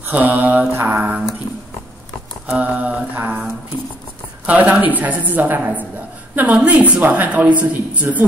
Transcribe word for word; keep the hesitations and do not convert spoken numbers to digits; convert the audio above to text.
核糖体，核糖体，核糖体才是制造蛋白质的。那么内质网和高丽氏体只负。